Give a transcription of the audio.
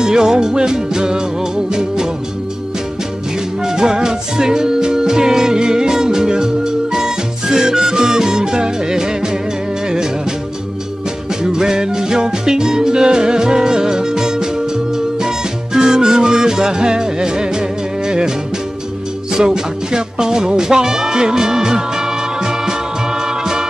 Your window. You were sitting there. You ran your finger through his hair. So I kept on walking.